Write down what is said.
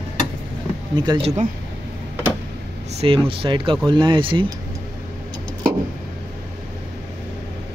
निकल चुका। सेम उस साइड का खोलना है ऐसे ही।